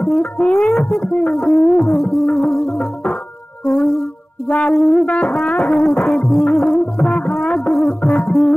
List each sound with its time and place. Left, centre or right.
0.0 s music: centre
1.0 s a sound: centre
1.5 s music: centre
4.5 s a sound: left
4.7 s music: centre
7.1 s music: left
7.5 s music: centre
8.3 s music: centre